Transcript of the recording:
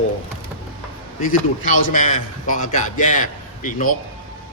นี่คือดูดเข้าใช่ไหมกรองอากาศแยกปีกนก